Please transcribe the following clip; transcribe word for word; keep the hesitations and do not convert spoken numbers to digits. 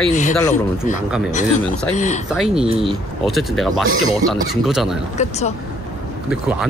사인 해달라 그러면 좀 난감해요. 왜냐면 사인, 사인이 어쨌든 내가 맛있게 먹었다는 증거잖아요. 그쵸. 근데 그거 안.